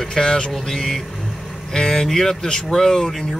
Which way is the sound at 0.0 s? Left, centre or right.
Centre.